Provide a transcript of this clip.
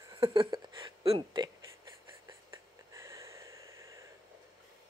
うんって。